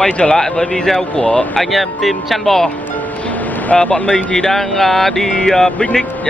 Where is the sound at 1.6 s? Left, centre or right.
Centre.